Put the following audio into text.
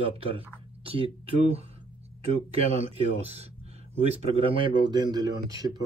Adapter T2 to Canon EOS with programmable Dandelion chip.